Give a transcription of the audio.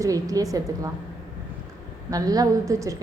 இட்லியை சேர்த்துக்கலாம். நல்லா உதுத்து வச்சுருக்கேன்.